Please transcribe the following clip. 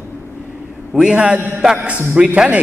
We had Pax Britannica.